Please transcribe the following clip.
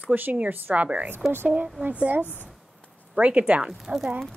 Squishing your strawberry. Squishing it like this? Break it down. Okay.